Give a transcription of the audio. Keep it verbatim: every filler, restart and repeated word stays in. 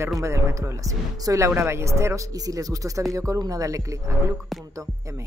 Derrumbe del metro de la ciudad. Soy Laura Ballesteros y si les gustó esta videocolumna, dale click a gluc punto m.